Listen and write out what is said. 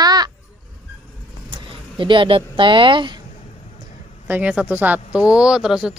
Jadi ada teh, tehnya satu-satu, terus itu.